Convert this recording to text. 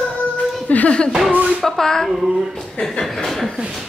Doei, papa. Doei.